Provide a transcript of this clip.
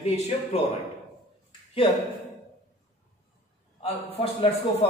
Magnesium chloride. Here, first let's go for